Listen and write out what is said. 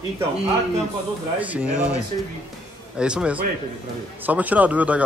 Então, a tampa do drive, ela vai servir. É isso mesmo. Põe aí, Pedro, pra ver. Só pra tirar a dúvida da